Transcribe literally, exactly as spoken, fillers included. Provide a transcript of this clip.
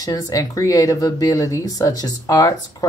And creative abilities such as arts, crafts,